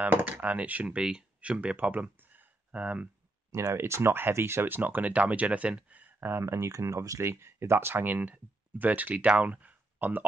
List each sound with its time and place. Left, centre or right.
0.0 s speech: right
0.8 s speech: centre
3.7 s speech: right
6.4 s speech: right
7.2 s speech: right
9.4 s a sound: right